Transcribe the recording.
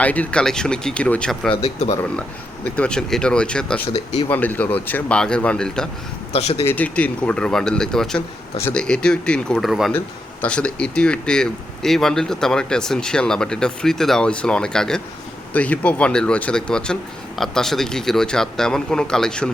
আইডির কালেকশনে কী কী রয়েছে আপনারা দেখতে পারবেন না। দেখতে পাচ্ছেন এটা রয়েছে, তার সাথে এই বান্ডেলটা রয়েছে, বাঘের বান্ডেলটা, তার সাথে এটি একটি ইনকুবেটর বান্ডেল দেখতে পাচ্ছেন, তার সাথে এটিও একটি ইনকুবেটর বান্ডেল, তার সাথে এটিও একটি, এই বান্ডেলটা তেমন একটা এসেনশিয়াল না, বাট এটা ফ্রিতে দেওয়া হয়েছিল অনেক আগে। তো hip hop bundle রয়েছে দেখতে পাচ্ছেন, আর তার সাথে কী কী রয়েছে আর তেমন কোনো কালেকশন।